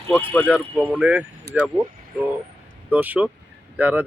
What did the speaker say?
কক্সবাজার ভ্রমণে যাব। তো দর্শক, যারা